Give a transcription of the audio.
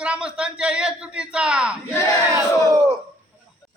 ग्रामस्थांच्या एकजुटीचा.